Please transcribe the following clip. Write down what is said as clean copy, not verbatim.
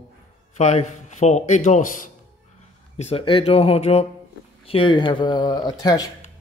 5, 4, 8 doors. It's an 8-door wardrobe. Here you have a attached.